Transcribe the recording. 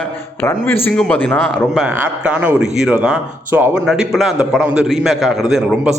ரன்வீர் சிங்கும் பார்த்தீங்கன்னா ரொம்ப ஆப்டான ஒரு ஹீரோ தான். ஸோ அவர் நடிப்பில் அந்த படம் வந்து ரீமேக் ஆகிறது எனக்கு ரொம்ப